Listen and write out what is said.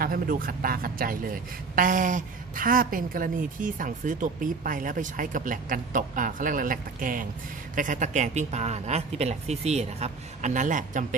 ให้มันดูขัดตาขัดใจเลย แต่ถ้าเป็นกรณีที่สั่งซื้อตัวปี๊บไปแล้วไปใช้กับ rack กันตกเขาเรียกอะไร rack ตะแกรงคล้ายๆตะแกรงปิ้งปลานะที่เป็น rack ซี่ๆนะครับ อันนั้นแหละจำเป็น